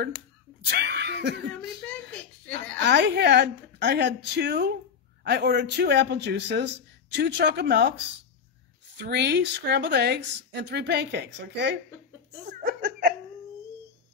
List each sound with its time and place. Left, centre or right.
0.7 s speech: right
2.8 s a man's voice: right
9.0 s a man's voice: right